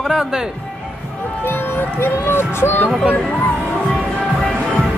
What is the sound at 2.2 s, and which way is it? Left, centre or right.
Speech, left.